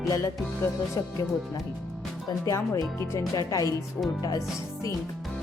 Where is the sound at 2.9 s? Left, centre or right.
Left.